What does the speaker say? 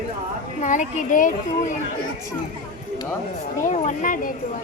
நாளைக்கு டே 2 இன் திருச்சி. டே 1ஆ டே 2?